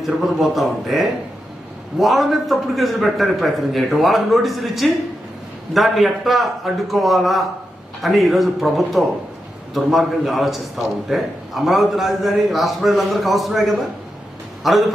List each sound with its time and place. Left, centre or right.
0.0 s a man's voice: centre